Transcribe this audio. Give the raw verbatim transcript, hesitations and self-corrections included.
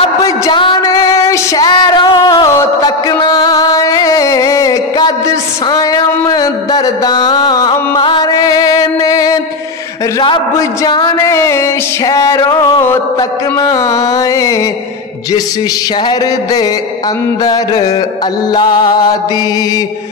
रब जाने शहरों तकना ए, कद सायम दर्दां मारे ने। रब जाने शहरों तकना ए, जिस शहर दे अंदर अल्लाह दी।